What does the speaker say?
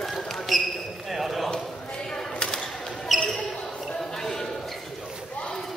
哎，好球。